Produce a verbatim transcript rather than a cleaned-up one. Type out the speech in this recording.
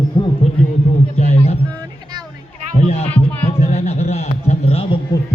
คู่คนอยู่ถูกใจครับ พญาเพชรพัชรนาคราชช่างระวงกุฎ